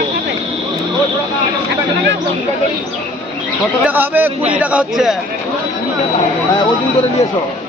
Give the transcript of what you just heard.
কত টাকা হবে? 20 টাকা হচ্ছে। হ্যাঁ, ওজন করে নিয়ে এসো।